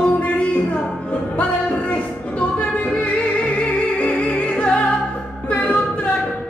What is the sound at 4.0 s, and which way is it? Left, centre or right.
Music, left.